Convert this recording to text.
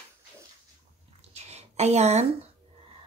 Ayan.